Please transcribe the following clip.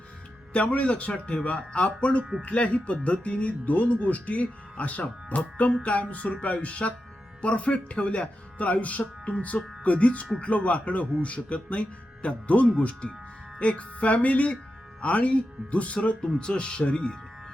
त्यामुळे लक्षात ठेवा, आपण कुठल्याही पद्धतीने दोन गोष्टी अशा भक्कम कायमस्वरूपी आयुष्यात परफेक्ट ठेवल्या तर आयुष्यात तुमचं कधीच कुठलं वाकडं होऊ शकत नाही. त्या दोन गोष्टी, एक फॅमिली आणि दुसरं तुमचं शरीर.